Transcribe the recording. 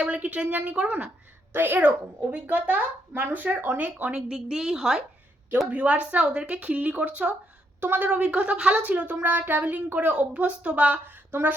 বলে কি train journey করবো না? তো এরকম অভিজ্ঞতা মানুষের অনেক অনেক দিক দিয়েই হয়। কেউ ভিউয়ার্সরা ওদেরকে খিল্লি করছো, তোমাদের অভিজ্ঞতা ভালো ছিল, তোমরা ট্রাভেলিং করে অভ্যস্ত বা তোমরা।